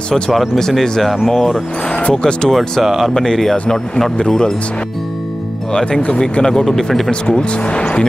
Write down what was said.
Swachh Bharat Mission is more focused towards urban areas, not the rurals. I think we're gonna go to different, different schools.